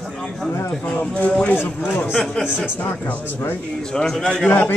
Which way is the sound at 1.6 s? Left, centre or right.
Left.